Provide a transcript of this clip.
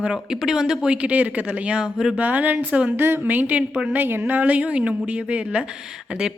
இப்படி வந்து போய்க்கிட்டே இருக்குது இல்லையா? ஒரு பேலன்ஸை வந்து மெயின்டைன் பண்ண என்னாலையும் இன்னும் முடியவே இல்லை. அது.